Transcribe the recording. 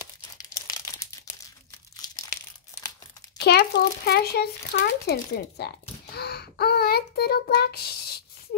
Careful, precious contents inside. Oh, it's little black.